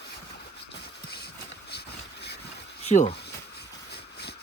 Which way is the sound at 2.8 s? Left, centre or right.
Left.